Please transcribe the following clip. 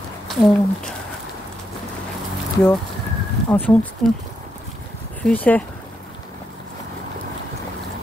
Und ja, ansonsten Füße.